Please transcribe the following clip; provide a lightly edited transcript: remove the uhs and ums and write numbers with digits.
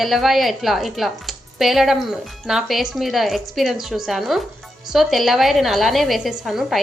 తెల్లవాయ ఇట్లా ఇట్లా పేలడం నా ఫేస్ మీద ఎక్స్పీరియన్స్ చూశాను. సో తెల్లవాయ నేను అలానే వేసేసాను.